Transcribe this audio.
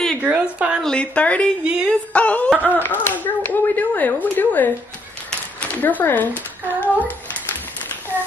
Your girl's finally 30 years old. Girl, what we doing? What we doing? Girlfriend.